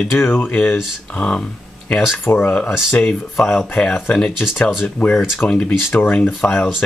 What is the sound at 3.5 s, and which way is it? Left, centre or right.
Speech, centre.